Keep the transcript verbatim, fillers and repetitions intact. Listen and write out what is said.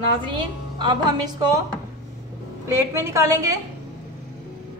नाज़रीन, अब हम इसको प्लेट में निकालेंगे।